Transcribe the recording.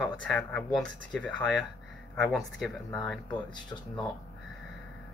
Out of 10. I wanted to give it higher. I wanted to give it a 9, but it's just not.